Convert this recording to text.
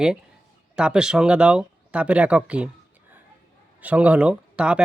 তাপের সংজ্ঞা দাও, তাপের একক কী? সংজ্ঞা হলো তাপ।